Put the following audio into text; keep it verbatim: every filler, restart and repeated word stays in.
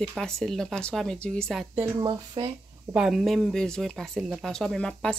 Pase l nan paswa, men diri sa tèlman fen, ou pa menm bezwen pase l nan paswa, men m ap pase.